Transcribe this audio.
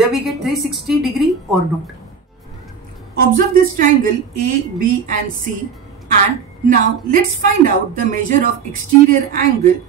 We get 360 degree or not. Observe this triangle A, B and C, and now let's find out the measure of exterior angle.